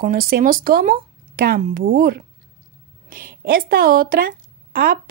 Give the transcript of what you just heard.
Conocemos como cambur. Esta otra,